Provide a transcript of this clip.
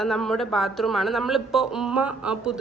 നമ്മുടെ ബാത്റൂമാണ്. നമ്മളിപ്പോൾ ഉമ്മ.